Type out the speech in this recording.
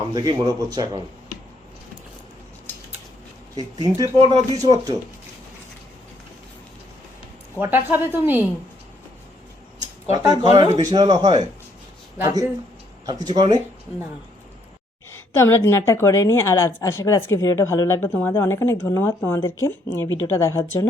নাম দেখেই মনে পড়ছে এখন। এই তিনটে পরোটা দিয়েছে মাত্র। কটা খাবে তুমি? কটা বলো? রাতের খাওয়া একটু বেশি না হলে হয়? রাতে আর কিছু করনি? না। তো আমরা ডিনারটা করে নিই। আর আশা করি আজকে ভিডিওটা ভালো লাগলো তোমাদের। অনেক অনেক ধন্যবাদ তোমাদেরকে ভিডিওটা দেখার জন্য।